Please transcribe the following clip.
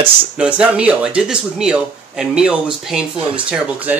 No, it's not Mio. I did this with Mio, and Mio was painful and it was terrible because I